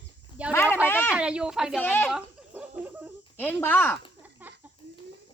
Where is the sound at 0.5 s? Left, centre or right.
Centre.